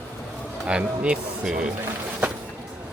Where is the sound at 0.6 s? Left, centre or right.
Centre.